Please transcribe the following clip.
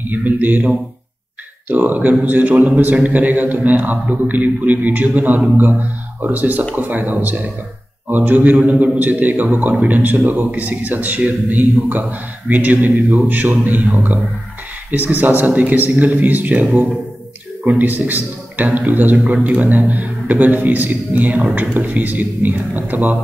Email दे रहा हूँ। तो अगर मुझे roll number send करेगा तो मैं आप लोगों के लिए पूरी वीडियो बना लूँगा और उससे सबको फ़ायदा हो जाएगा। और जो भी रोल नंबर मुझे देगा वो कॉन्फिडेंशियल होगा, वो किसी के साथ शेयर नहीं होगा, वीडियो में भी वो शो नहीं होगा। इसके साथ साथ देखिए सिंगल फ़ीस जो है वो 26/10/2021 है, डबल फ़ीस इतनी है और ट्रिपल फ़ीस इतनी है। मतलब आप।